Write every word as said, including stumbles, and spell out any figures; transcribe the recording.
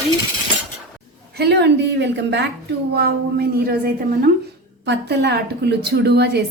Hello అండి, welcome back to Wow Women. ఈరోజు అయితే మనం పత్తల అటుకులు చుడువ.